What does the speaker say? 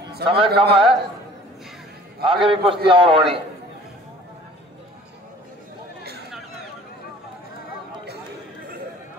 समय कम है, आगे भी कुश्ती और होनी।